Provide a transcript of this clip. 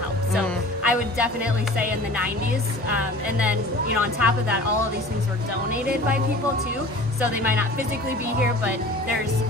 Help. So I would definitely say in the 90s. And then, you know, on top of that, all of these things were donated by people too. So they might not physically be here, but there's